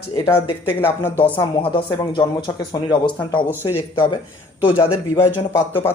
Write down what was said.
এটা দেখতে গেলে আপনার দশা, মহাদশা এবং জন্মছকে শনির অবস্থানটা অবশ্যই দেখতে হবে। তো যাদের বিবাহের জন্য পাত্র।